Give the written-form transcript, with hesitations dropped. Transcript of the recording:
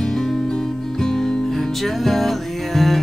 Her jelly.